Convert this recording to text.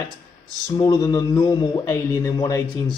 Smaller than the normal Alien in 1/18.